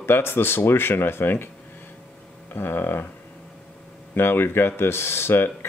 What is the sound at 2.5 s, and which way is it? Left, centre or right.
Speech, left.